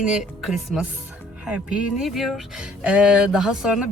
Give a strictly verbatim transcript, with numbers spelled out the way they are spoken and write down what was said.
Christmas. Happy New Year. Ee, daha sonra.